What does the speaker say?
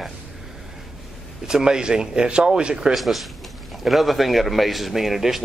It's amazing. And it's always at Christmas. Another thing that amazes me, in addition